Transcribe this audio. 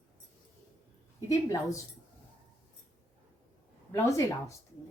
ఇది blouse. Blouse ఇలా వస్తుంది.